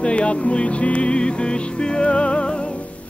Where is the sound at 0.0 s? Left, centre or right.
Left.